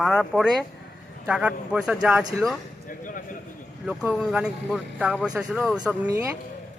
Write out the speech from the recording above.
মারার পরে টাকা পয়সা যা ছিল, লক্ষ খানিক টাকা পয়সা ছিল, ওসব নিয়ে।